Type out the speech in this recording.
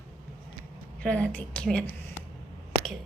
그러다 들키면 이렇게.